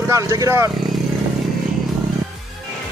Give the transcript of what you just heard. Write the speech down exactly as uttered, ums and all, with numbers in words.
Kan, check it out.